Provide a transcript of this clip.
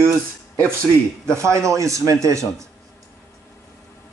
Use F3, the final instrumentation.